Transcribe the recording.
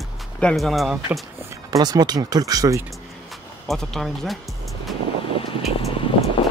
Дәл жаңа ғана тұр. Просмотрено только что дейді. WhatsAppта қараймыз, да.